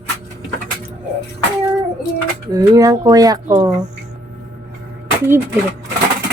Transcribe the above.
Yan kuya ko. Libre.